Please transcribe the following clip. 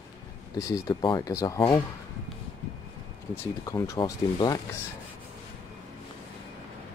This is the bike as a whole. You can see the contrasting blacks.